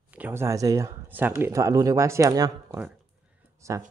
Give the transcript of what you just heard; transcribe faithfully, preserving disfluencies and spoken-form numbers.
Kéo dài dây sạc điện thoại luôn cho các bác xem nhá. Sạc.